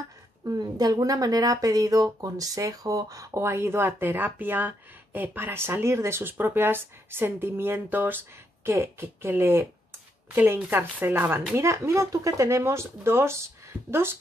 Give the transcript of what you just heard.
de alguna manera ha pedido consejo o ha ido a terapia para salir de sus propios sentimientos que le encarcelaban. Mira, mira tú que tenemos dos